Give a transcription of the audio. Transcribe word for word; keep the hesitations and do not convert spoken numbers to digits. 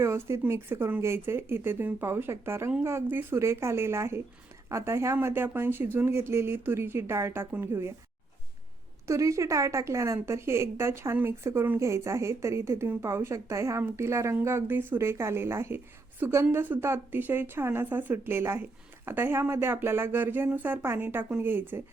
व्यवस्थित मिक्स करून घ्यायचे. इथे तुम्ही पाहू शकता, रंग अगदी सुरेख आलेला आहे. आता ह्यामध्ये आपण शिजून घेतलेली तुरीची डाळ टाकून घेऊया. तुरीची डाळ टाकल्यानंतर ही एकदा छान मिक्स करून घ्यायचं आहे. तर इथे तुम्ही पाहू शकता, ह्या आमटीला रंग अगदी सुरेख आलेला आहे, सुगंधसुद्धा अतिशय छान असा सुटलेला आहे. आता ह्यामध्ये आपल्याला गरजेनुसार पाणी टाकून घ्यायचे.